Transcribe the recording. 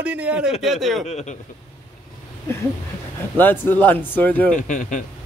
你娘的，别丢！来吃烂水就。